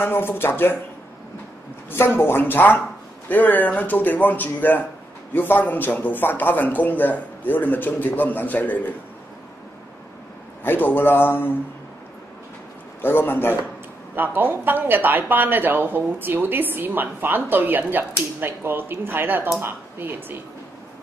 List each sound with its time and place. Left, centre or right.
0.0 s speech: left
1.9 s speech: left
10.6 s speech: left
13.0 s speech: left
14.1 s speech: right